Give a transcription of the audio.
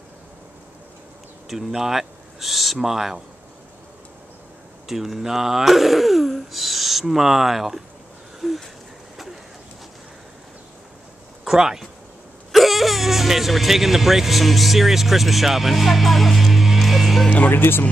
Do not smile. Do not smile. Cry. Okay, so we're taking the break for some serious Christmas shopping. And we're going to do some